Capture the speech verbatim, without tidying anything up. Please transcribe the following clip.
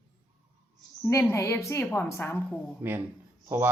เน้นให้ FC พร้อมสามคู่ แม่นเพราะว่า